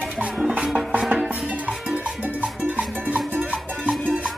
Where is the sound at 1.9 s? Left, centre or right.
Right.